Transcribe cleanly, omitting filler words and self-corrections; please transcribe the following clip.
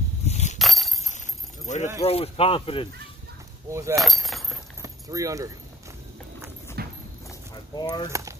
Way to throw with confidence. What was that? 3 under. I parred.